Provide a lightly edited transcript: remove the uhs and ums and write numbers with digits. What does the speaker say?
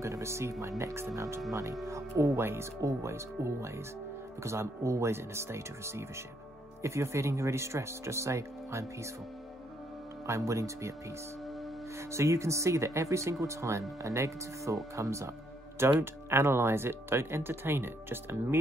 Going to receive my next amount of money. Always, always, always, because I'm always in a state of receivership. If you're feeling really stressed, just say, I'm peaceful. I'm willing to be at peace. So you can see that every single time a negative thought comes up, don't analyze it, don't entertain it, just immediately.